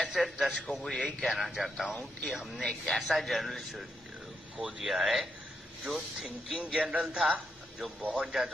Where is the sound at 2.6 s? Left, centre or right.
Centre.